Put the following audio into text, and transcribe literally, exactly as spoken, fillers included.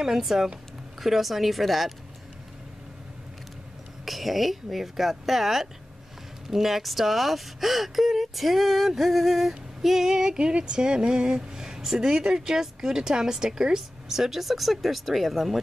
And so kudos on you for that. Okay, we've got that. Next off, Gudetama. Yeah, Gudetama. So these are just Gudetama stickers. So it just looks like there's three of them, which